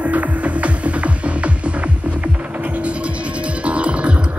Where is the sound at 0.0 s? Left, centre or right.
Right.